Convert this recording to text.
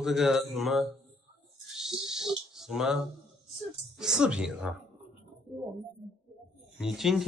这个什么什么视频啊？你今天。